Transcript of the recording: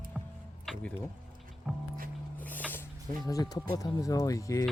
여기도 사실 텃밭 하면서 이게.